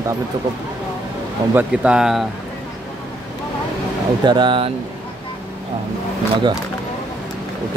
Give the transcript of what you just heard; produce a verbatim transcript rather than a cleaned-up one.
Tapi cukup membuat kita udara, ah, monggo.